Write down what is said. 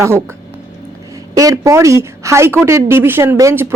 হোক। এরপরই হাইকোর্টের ডিভিশন বেঞ্চ।